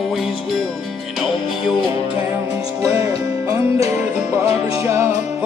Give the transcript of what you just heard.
Always will. And on the old town square, under the barbershop.